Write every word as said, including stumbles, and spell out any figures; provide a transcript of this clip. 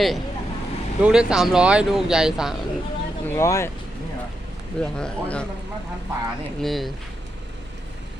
ลูกเล็กสามร้อยลูกใหญ่สามหนึ่งร้อย นี่เหรอ เลือกฮะ โอ้ยนี่มันมาทันป่านี่ นี่